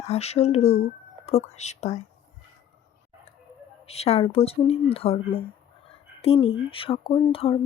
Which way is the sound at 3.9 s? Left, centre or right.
Left.